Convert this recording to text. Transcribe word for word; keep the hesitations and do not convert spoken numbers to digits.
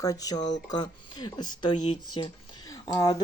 Качалка стоїть. А.